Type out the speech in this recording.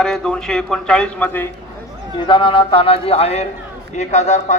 239 मते, केदारनाथ तानाजी आहेर 1500.